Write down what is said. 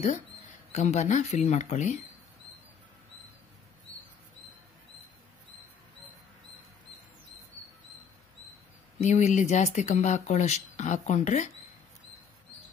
ಇದು ಕಂಬನ ಫಿಲ್ ಮಾಡ್ಕೊಳ್ಳಿ. ನೀವು ಇಲ್ಲಿ ಜಾಸ್ತಿ ಕಂಬ ಹಾಕ್ಕೊಂಡ್ರೆ.